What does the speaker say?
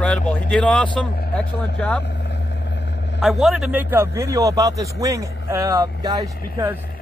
Incredible. He did awesome. Excellent job. I wanted to make a video about this wing, guys, because